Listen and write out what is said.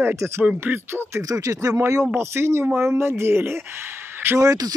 В своем присутствии, в том числе в моем бассейне, в моем наделе. Что это.